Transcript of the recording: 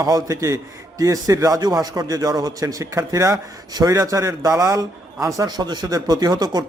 হল থেকে টিএসসির রাজু ভাস্কর্যে জড়ো হচ্ছেন শিক্ষার্থীরা। স্বৈরাচারের দালাল আনসার সদস্যদের প্রতিহত করতে।